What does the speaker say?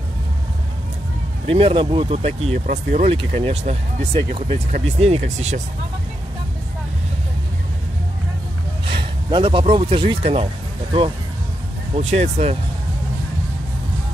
Примерно будут вот такие простые ролики, конечно, без всяких вот этих объяснений, как сейчас. Надо попробовать оживить канал, а то получается.